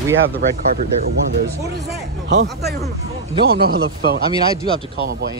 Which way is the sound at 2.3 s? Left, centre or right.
Right.